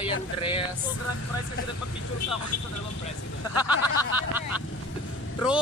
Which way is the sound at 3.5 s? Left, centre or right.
Centre.